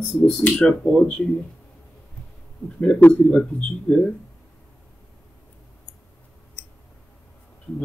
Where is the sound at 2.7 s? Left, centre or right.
Left.